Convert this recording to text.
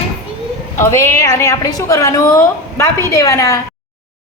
હવે આને આપણે શું કરવાનું? બાફી દેવાના.